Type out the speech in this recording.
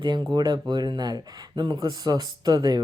കൂടെ പോരുന്നാൽ നമുക്ക് സ്വസ്ഥതയുണ്ട്.